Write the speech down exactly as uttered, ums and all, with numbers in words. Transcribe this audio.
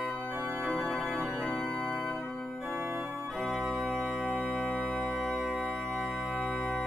(no speech)